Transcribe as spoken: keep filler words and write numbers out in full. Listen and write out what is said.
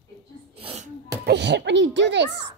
I hate when you do this.